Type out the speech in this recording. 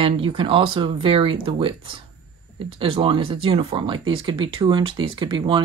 And you can also vary the width as long as it's uniform. Like these could be 2 inch, these could be 1